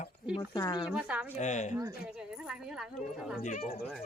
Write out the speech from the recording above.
ม.3 ม.3 อยู่ เออ โอเคโอเคข้างหลังข้างหลังข้างหลัง ยืน